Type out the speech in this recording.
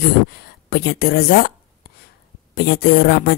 Penyata Razak, Penyata Rahman.